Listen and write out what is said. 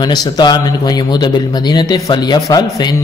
Man istata'a minkum an yamuta bil madinati falyaf'al fa.